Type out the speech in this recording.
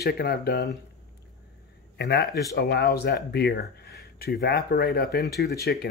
Chicken I've done, and that just allows that beer to evaporate up into the chicken.